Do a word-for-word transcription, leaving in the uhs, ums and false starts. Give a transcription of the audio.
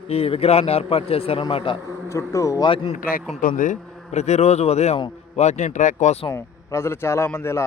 ఈ విగ్రహాన్ని ఏర్పాటు చేశారనమాట. చుట్టూ వాకింగ్ ట్రాక్ ఉంటుంది. ప్రతిరోజు ఉదయం వాకింగ్ ట్రాక్ కోసం ప్రజలు చాలామంది ఇలా.